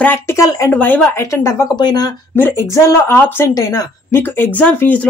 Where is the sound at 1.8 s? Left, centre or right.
Left.